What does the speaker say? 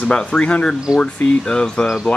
About 300 board feet of